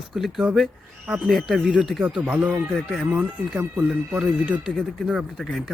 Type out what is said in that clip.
করলে কী হবে, আপনি একটা ভিডিও থেকে অত ভালো অঙ্কের একটা অ্যামাউন্ট ইনকাম করলেন, পরের ভিডিও থেকে কিন্তু আপনি টাকা ইনকাম।